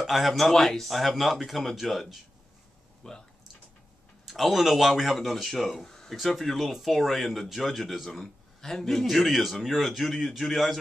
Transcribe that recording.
I have not. Twice. I have not become a judge. Well, I want to know why we haven't done a show, except for your little foray into judgeism. I haven't been here. Judaism. You're a Judaizer.